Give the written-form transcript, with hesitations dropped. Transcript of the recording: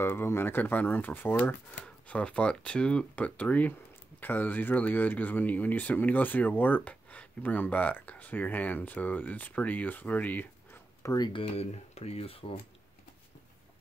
Of them, and I couldn't find room for 4, so I fought 2, put 3, because he's really good. Because when you go through your warp, you bring him back, so your hand. So it's pretty useful, pretty good, pretty useful.